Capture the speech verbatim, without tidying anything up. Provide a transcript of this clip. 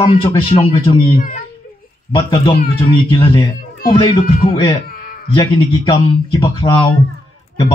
Am chok sinong ke chongi bat ka dong ke chongi kilale ublei du ku e yakini ki kam ki bakrau.